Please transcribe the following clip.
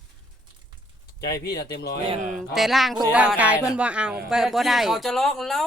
ใจพี่น่ะเต็มร้อย แต่ร่างกายเพิ่นบ่เอาบ่ได้ เขาจะร้องเล่า